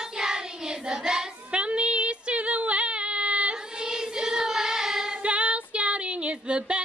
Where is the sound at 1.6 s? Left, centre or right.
Right.